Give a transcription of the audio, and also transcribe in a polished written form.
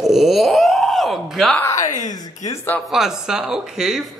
Oh, guys, ¿qué está pasando? Ok.